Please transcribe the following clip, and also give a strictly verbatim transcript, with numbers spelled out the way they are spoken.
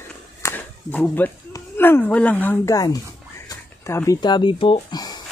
Gubat ng walang hanggan. Tabi-tabi po.